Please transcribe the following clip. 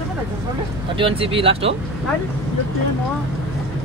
31 GB last हो। यो 10 हो।